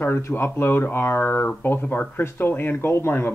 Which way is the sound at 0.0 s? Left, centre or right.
Left.